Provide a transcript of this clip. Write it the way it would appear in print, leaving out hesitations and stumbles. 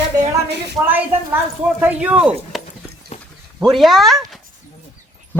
બેડા મેરી પડાઈ છે ને લાલ સોળ થઈ ગયું. ભૂરિયા.